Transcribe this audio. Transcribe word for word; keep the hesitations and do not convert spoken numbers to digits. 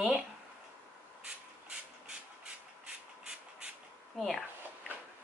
นี้ เนี่ย